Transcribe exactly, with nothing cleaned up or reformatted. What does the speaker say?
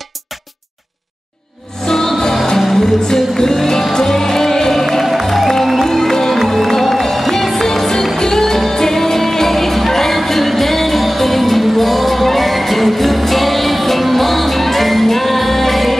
It's a good day for moving along. Yes, it's a good day. How could anything be wrong? A good day from morning to night.